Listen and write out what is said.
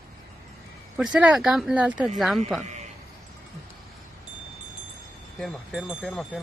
Forse l'altra zampa. Ferma, ferma, ferma, ferma.